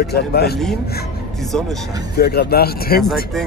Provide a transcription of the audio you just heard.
In Berlin die Sonne scheint. Der gerade nachdenkt. Er sagt,